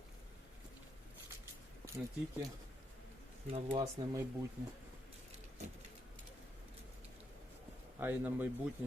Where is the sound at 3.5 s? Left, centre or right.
Centre.